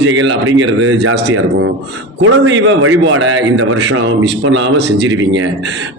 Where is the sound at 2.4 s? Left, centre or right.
Right.